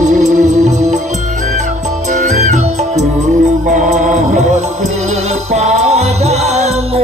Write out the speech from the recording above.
Ku mohon kepadamu.